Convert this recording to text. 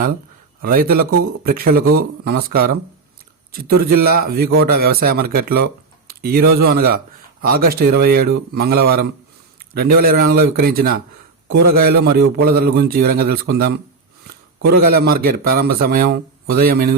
రైతులకు, ప్రేక్షకులకు నమస్కారం. చిత్తూరు జిల్లా వీకోట వ్యవసాయ మార్కెట్లో ఈరోజు అనగా ఆగస్టు 27 మంగళవారం 2024లో విక్రయించిన కూరగాయలు మరియు పూల ధరల గురించి వివరంగా తెలుసుకుందాం. కూరగాయల మార్కెట్ ప్రారంభ సమయం ఉదయం 8.